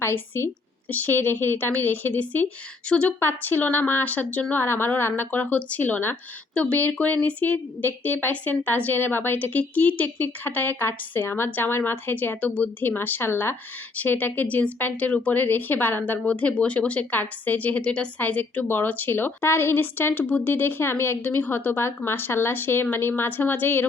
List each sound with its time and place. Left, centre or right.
0.0 s a woman's voice: left; by 3.2 s centre
3.2 s a woman's voice: left
6.5 s a woman's voice: centre